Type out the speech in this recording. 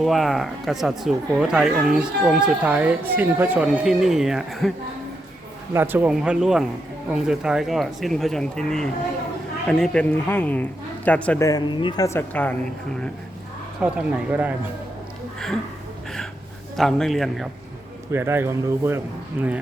ว่ากษัตริย์สุโขทัยองค์สุดท้ายสิ้นพระชนม์ที่นี่อะ ราชวงศ์พระร่วงองค์สุดท้ายก็สิ้นพระชนม์ที่นี่ อันนี้เป็นห้องจัดแสดงนิทรรศการนะฮะ เข้าทางไหนก็ได้ ตามนักเรียนครับเพื่อได้ความรู้เพิ่มเนี่ย